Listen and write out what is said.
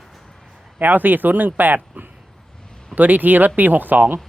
L4018 ตัว DT รถปี 62